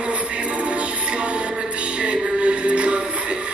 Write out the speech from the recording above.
Fever, but you're flowing with the shame and another thing.